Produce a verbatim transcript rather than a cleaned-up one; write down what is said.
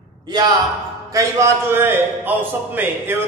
या कई बार जो है औसत में।